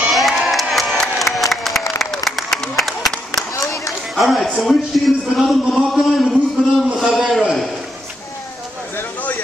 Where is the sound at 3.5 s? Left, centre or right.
Left.